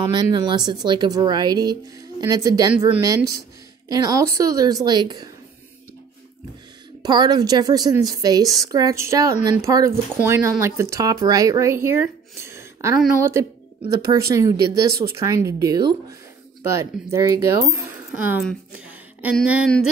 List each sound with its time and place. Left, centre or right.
0.1 s a woman's voice: centre
7.0 s a woman's voice: centre
17.0 s speech: centre
18.3 s speech: centre